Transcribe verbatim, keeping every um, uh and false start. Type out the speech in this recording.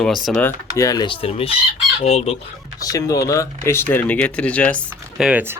Yuvasına yerleştirmiş olduk. Şimdi ona eşlerini getireceğiz. Evet.